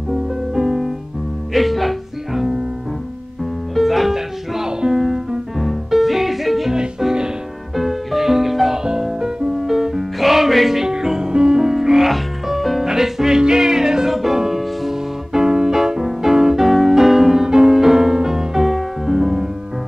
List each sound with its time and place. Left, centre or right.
0.1 s music: centre
1.5 s music: centre
3.7 s music: centre
6.7 s music: centre
7.7 s music: centre